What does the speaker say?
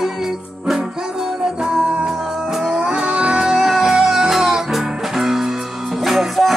Come on down.